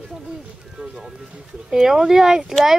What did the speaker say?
Et en direct live.